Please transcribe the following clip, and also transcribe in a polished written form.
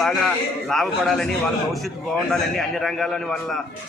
బాగా లాభపడాలని, వాళ్ళ భవిష్యత్తు బాగుండాలని, అన్ని రంగాల్లోని వాళ్ళ.